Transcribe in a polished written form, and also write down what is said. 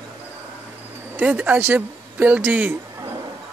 Dit alsjeblieft.